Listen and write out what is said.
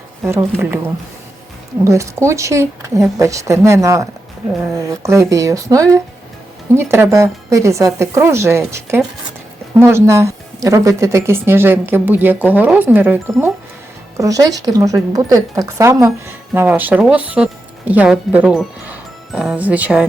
Роблю блискучий, як бачите, не на клеєвій основі. Мені треба вирізати кружечки. Можна робити такі сніжинки будь-якого розміру, і тому кружечки можуть бути так само на ваш розсуд. Я от беру звичайно.